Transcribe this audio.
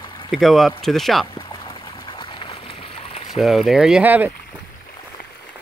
to go up to the shop. So there you have it.